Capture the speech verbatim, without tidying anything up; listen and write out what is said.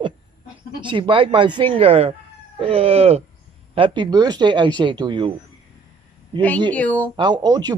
She bite my finger. Uh, happy birthday, I say to you. You Thank you. How old you?